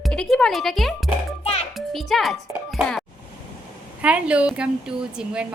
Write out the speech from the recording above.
এটা কি বলে এটাকে? পিচাচ। হ্যাঁ। Hello, welcome to Jimu and.